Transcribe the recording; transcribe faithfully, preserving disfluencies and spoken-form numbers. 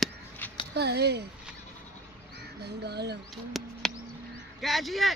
Catch ही है।